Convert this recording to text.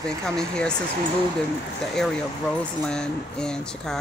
Been coming here since we moved in the area of Roseland in Chicago.